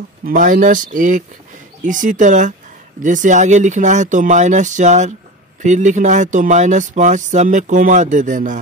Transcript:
-1। इसी तरह जैसे आगे लिखना है तो -4, फिर लिखना है तो -5, सब में कोमा दे देना।